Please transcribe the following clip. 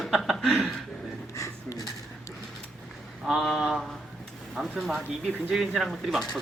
네, 좋습니다. 아, 아무튼 막 입이 근질근질한 것들이 많거든요.